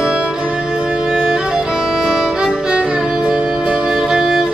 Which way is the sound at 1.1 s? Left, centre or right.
Right.